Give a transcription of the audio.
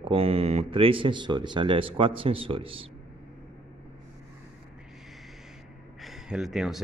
Com três sensores, aliás, quatro sensores. Ele tem um